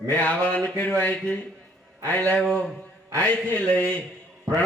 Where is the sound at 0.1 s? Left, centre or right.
Left.